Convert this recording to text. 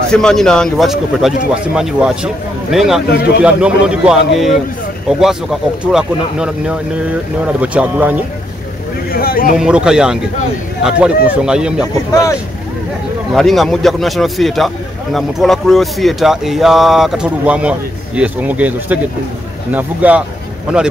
Simanyi nange lwaki copyright bagituwa, simanyi lwaki, naye nga nzijukira n'omulundi gwange ogwasooka okutuulako ne Honorable Kyagulanyi mu mmotoka yange, atwale ku nsonga y'emu ya copyright, ng'ali nga mujja ku National Theatre nga mutwala ku Royal Theatre eya Kato Lubwama. Yes, omugenzi okitegedde, navuga.